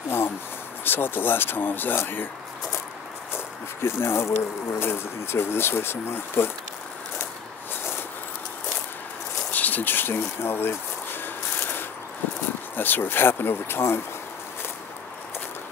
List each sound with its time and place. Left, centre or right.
0.8 s speech: left
3.3 s speech: left
9.5 s a sound: left
12.7 s speech: left